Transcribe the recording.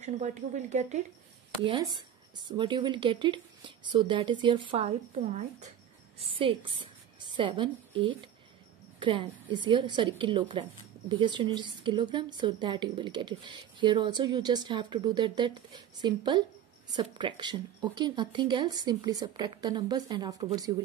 What you will get it? Yes, what you will get it? So that is your 5.678 gram is your, sorry, kilogram. Biggest unit is kilogram, so that you will get it. Here also you just have to do that simple subtraction. Okay, nothing else, simply subtract the numbers and afterwards you will